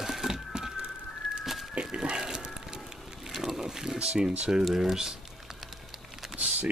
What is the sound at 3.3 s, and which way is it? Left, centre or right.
Boat, centre.